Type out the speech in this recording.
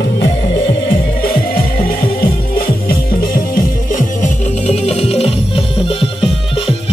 (no speech)